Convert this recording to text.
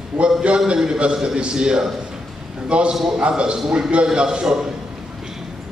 Who have joined the university this year, and those others who will join us shortly.